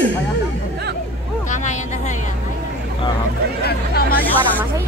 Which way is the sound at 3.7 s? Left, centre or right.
Left.